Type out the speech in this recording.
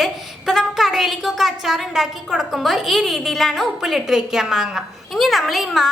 ഇപ്പൊ നമ്മൾ കടയിലേക്കൊക്കെ അച്ചാർ ഉണ്ടാക്കി കൊടുക്കുമ്പോൾ ഈ രീതിയിലാണ് ഉപ്പിലിട്ട് വെക്കുക മാങ്ങ. ഇനി നമ്മൾ ഈ